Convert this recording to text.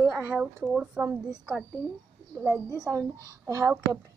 I have thrown from this cutting like this and I have kept.